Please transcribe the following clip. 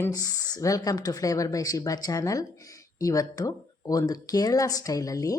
Friends, welcome to Flavour by Shiba channel. ಇವತ್ತು ಒಂದು ಕೇರಳ ಸ್ಟೈಲಲ್ಲಿ.